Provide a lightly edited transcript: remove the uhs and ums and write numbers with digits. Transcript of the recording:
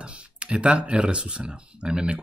Eta R zuzena. Hemen.